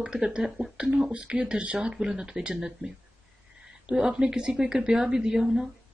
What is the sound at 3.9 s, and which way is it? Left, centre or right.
A woman's voice, centre.